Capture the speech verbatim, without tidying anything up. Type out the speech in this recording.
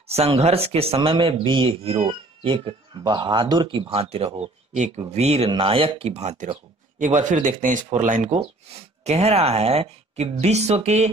संघर्ष के समय में B a hero, एक बहादुर की भांति रहो, एक वीर नायक की भांति रहो। एक बार फिर देखते हैं इस फोर लाइन को। कह रहा है कि विश्व के।